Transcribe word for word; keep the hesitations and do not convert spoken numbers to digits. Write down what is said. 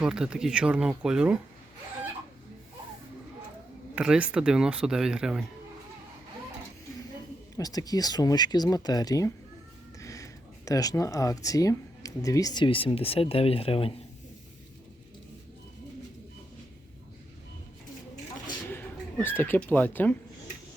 Шорти такі чорного кольору. триста дев'яносто дев'ять гривень. Ось такі сумочки з матерії. Теж на акції двісті вісімдесят дев'ять гривень. Ось таке плаття.